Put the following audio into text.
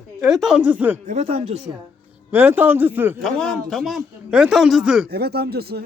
Evet amcası. Evet amcası. Evet amcası. Tamam. Evet amcası. Evet amcası.